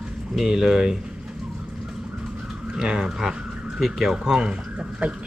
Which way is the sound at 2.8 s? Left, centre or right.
Centre.